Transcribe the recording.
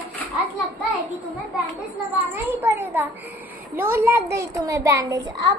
आज लगता है कि तुम्हें बैंडेज लगाना ही पड़ेगा। लो, लग गई तुम्हें बैंडेज। अब।